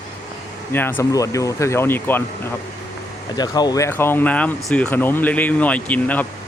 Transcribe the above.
ย่างสำรวจอยู่แถวๆนี้ก่อนนะครับ อาจจะเข้าแวะเข้าห้องน้ำซื้อขนมเล็กๆน้อยๆกินนะครับ